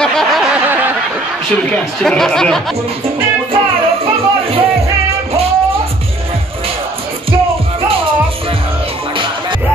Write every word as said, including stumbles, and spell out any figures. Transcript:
Should have guessed. Should have guessed. Somebody say hip hop. Don't stop.